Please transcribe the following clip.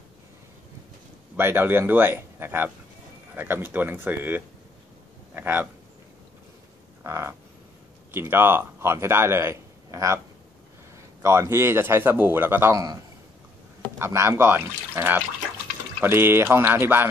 ใบดาวเรืองด้วยนะครับ แล้วก็มีตัวหนังสือ นะครับ กลิ่นก็หอมใช้ได้เลยนะครับ ก่อนที่จะใช้สบู่เราก็ต้อง อาบน้ำก่อนนะครับ พอดีห้องน้ำที่บ้าน